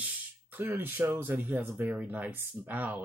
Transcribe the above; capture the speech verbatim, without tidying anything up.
Clearly shows that he has a very nice smile.